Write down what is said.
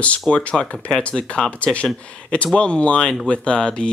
Score chart compared to the competition, it's well in line with the